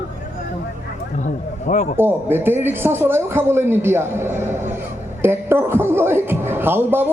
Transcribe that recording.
অঁ, battery rickshaw চলায়ো খাবলৈ নিদিয়া, ট্ৰেক্টৰখন লৈ হাল বাব।